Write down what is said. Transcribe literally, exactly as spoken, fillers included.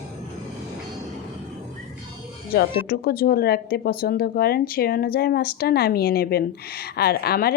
যতটুকু ঝোল রাখতে পছন্দ করেন সেই অনুযায়ী মাছটা নামিয়ে নেবেন। আর আমার।